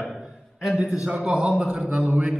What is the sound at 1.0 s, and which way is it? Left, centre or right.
Speech, centre.